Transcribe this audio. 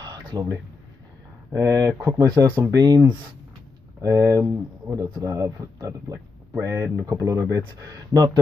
It's lovely. Cooked myself some beans. What else did I have? I had like bread and a couple other bits. Not.